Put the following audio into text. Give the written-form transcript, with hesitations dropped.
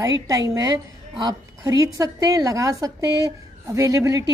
Right time है, आप खरीद सकते हैं, लगा सकते हैं, अवेलेबिलिटी।